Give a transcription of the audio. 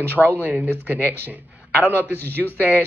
Controlling in this connection. I don't know if this is you, Sag.